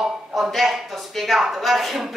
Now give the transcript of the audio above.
Ho detto, ho spiegato, guarda che è un